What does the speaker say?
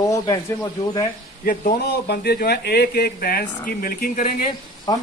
दो भैंसें मौजूद हैं, ये दोनों बंदे जो है एक एक भैंस की मिल्किंग करेंगे। हम।